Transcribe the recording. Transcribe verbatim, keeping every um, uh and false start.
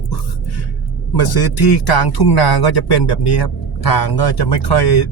มาซื้อที่กลางทุ่งนาก็จะเป็นแบบนี้ครับ ทางก็จะไม่ค่อย